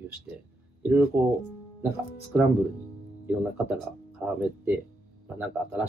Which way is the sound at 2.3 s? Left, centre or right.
Centre.